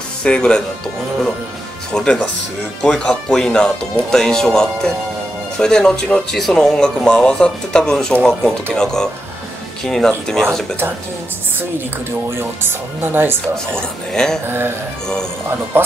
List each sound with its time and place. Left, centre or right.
0.2 s speech: centre
1.9 s speech: centre
12.3 s speech: right
13.7 s speech: centre
15.7 s speech: right